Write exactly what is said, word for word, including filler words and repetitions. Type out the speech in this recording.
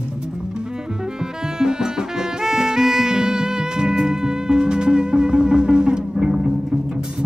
(no speech)